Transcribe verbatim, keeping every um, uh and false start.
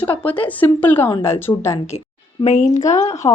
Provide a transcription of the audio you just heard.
కాకపోతే సింపుల్గా ఉండాలి చూడ్డానికి. మెయిన్గా.